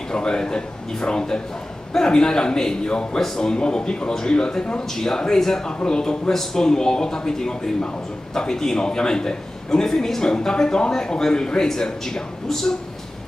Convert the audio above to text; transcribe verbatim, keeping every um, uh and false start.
Troverete di fronte. Per abbinare al meglio questo nuovo piccolo gioiello della tecnologia, Razer ha prodotto questo nuovo tappetino per il mouse. Tappetino ovviamente è un eufemismo, è un tappetone, ovvero il Razer Gigantus.